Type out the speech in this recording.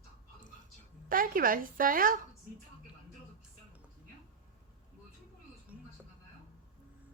딸기 맛있어요? 진짜 밖에 만들어서 비싼 거거든요. 뭐 청포유 전문가신가 봐요?